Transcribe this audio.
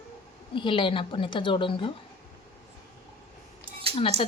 ही line आपण इथं जोडून घेऊ. आणि आता.